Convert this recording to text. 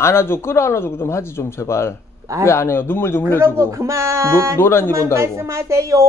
안아주고 끌어안아주고 좀 하지 좀 제발. 왜 안 해요? 눈물 좀 그런 거 흘려주고. 그만. 노란 리본 그만 달고. 말씀하세요.